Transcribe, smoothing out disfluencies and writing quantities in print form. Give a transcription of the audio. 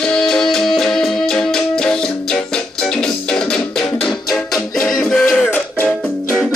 Little girl.